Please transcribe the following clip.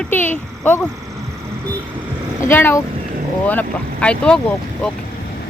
ಹೋಗು ಜನ ಹೋಗು. ಓನಪ್ಪ, ಆಯ್ತು, ಹೋಗು ಹೋಗು, ಓಕೆ.